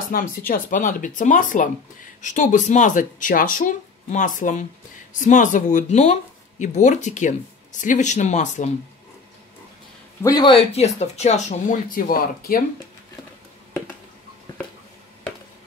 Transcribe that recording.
Нам сейчас понадобится масло, чтобы смазать чашу маслом. Смазываю дно и бортики сливочным маслом. Выливаю тесто в чашу мультиварки.